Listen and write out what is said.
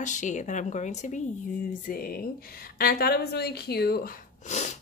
Washi that I'm going to be using, and I thought it was really cute.